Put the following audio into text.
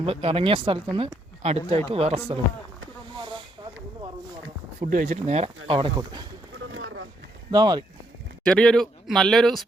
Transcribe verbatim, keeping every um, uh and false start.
നമ്മൾ ഇറങ്ങിയ സ്ഥലത്തുനിന്ന് അടുത്തായിട്ട് വേറെ സ്ഥലം. ഫുഡ് കഴിച്ചിട്ട് നേരെ അവിടെ കൊണ്ട് ഇതാ മതി. ചെറിയൊരു നല്ലൊരു.